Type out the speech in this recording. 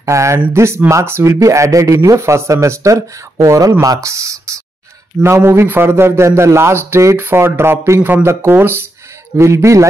and this marks will be added in your first semester overall marks. Now moving further, then the last date for dropping from the course will be